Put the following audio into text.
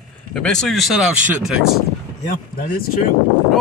It basically just said I have shit ticks. Yeah, that is true.